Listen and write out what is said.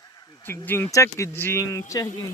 Chik jing chak jing chak.